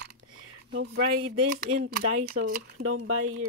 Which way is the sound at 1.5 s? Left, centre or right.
Right.